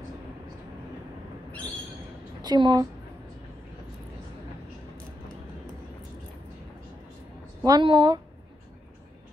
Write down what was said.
Three more. One more.